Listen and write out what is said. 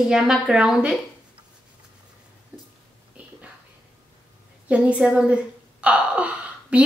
Se llama Grounded. Ya ni sé a dónde. ¡Oh!